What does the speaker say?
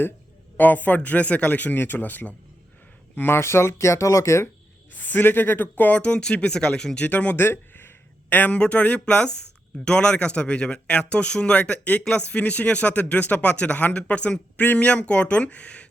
Offer ড্রেসের collection নিয়ে চলে আসলাম। মার্শাল ক্যাটালগের সিলেক্টেড একটা কটন থ্রি পিসের কালেকশন, যেটার মধ্যে embroidery plus dollar কাজটা পেয়ে যাবেন। এত সুন্দর একটা এ ক্লাস ফিনিশিংয়ের সাথে ড্রেসটা পাচ্ছেন, 100% প্রিমিয়াম কটন।